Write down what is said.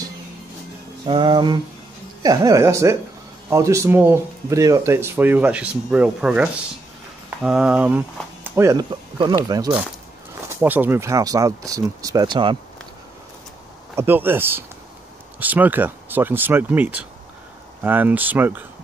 Yeah, anyway, that's it. I'll do some more video updates for you with actually some real progress. Oh yeah, I've got another thing as well. Whilst I was moved house and I had some spare time, I built this, a smoker, so I can smoke meat and smoke.